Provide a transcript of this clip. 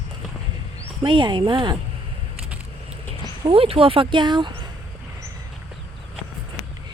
ไม่ใหญ่มาก โอ้ยถั่วฝักยาว